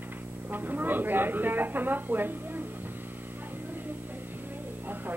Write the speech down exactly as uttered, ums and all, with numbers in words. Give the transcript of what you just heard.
Well, come on, you guys, gotta come up with. That's